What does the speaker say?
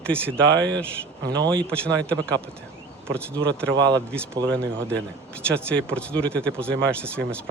Ти сідаєш, ну і починають тебе капати. Процедура тривала 2,5 години. Під час цієї процедури ти типу займаєшся своїми справами.